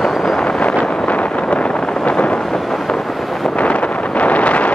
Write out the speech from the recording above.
(no speech)